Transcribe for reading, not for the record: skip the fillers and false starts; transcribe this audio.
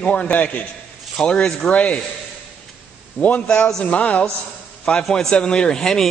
Horn package. Color is gray. 1,000 miles, 5.7 liter Hemi.